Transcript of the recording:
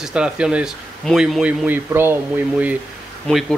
Instalaciones muy, muy, muy pro, muy, muy, muy.